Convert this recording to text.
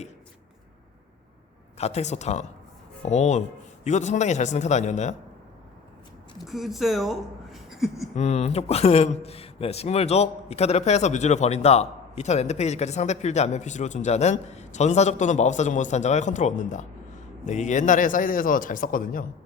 가택소탕. 오, 이것도 상당히 잘 쓰는 카드 아니었나요? 글쎄요. 효과는 네, 식물족 이 카드를 패에서 묘지를 버린다. 이 턴 end phase까지 상대 필드 앞면 표시로 존재하는 전사족 또는 마법사족 몬스터 한 장을 컨트롤 얻는다. 네, 이게 옛날에 사이드에서 잘 썼거든요.